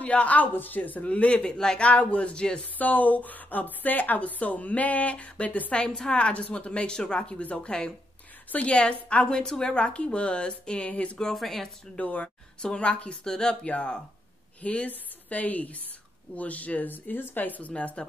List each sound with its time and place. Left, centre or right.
0.0 s a woman's voice: left
0.6 s speech: left
1.0 s a woman's voice: left
2.8 s a woman's voice: left
5.8 s a woman's voice: centre
11.3 s speech: centre
11.9 s a woman's voice: left; by 13.6 s centre
13.7 s a woman's voice: left
16.9 s speech: left